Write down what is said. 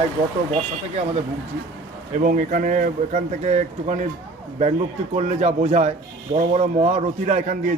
গত বর্ষা থেকে আমাদের ভুগছি এবং এখান থেকে একটুখানি ব্যঙ্গোক্তি করলে যা বোঝায়, বড় বড় মহারথীরা এখান দিয়ে।